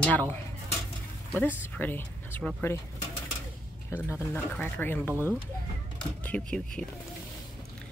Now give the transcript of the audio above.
Metal. But this is pretty. That's real pretty. Here's another nutcracker in blue. Cute, cute, cute.